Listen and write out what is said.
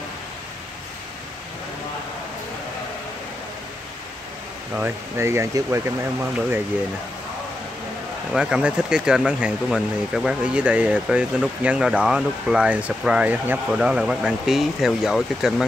Rồi đây ra trước quay cái máy bữa gà về nè. Các bác cảm thấy thích cái kênh bán hàng của mình thì các bác ở dưới đây có cái nút nhấn đỏ đỏ, nút like, subscribe, nhấp vào đó là các bác đăng ký theo dõi cái kênh bán.